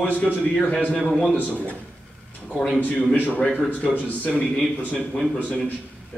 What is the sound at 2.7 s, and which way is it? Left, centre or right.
Speech, left.